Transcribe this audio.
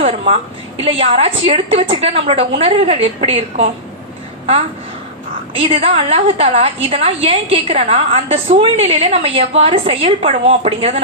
வருமா? இல்லை யாராச்சும் எடுத்து வச்சுக்கிட்டா நம்மளோட உணர்வுகள் எப்படி இருக்கும்? இதுதான் அல்லாஹு தாலா. இதெல்லாம் ஏன் கேட்குறேன்னா, அந்த சூழ்நிலையில நம்ம எவ்வாறு செயல்படுவோம் அப்படிங்கிறத.